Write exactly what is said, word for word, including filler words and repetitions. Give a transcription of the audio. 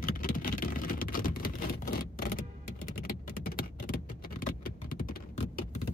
(no speech)